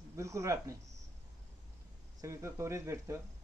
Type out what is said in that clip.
बिलकुल राहत नाही, सगळीकडं कव्हरेज भेटतं.